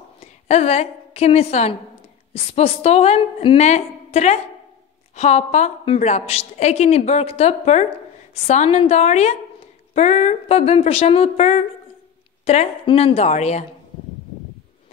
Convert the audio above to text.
Edhe kemi thënë, spostohem me 3 hapa mbrapsht. E keni bërë këtë për sa nëndarje? Po bëjmë për shembull për 3 nëndarje.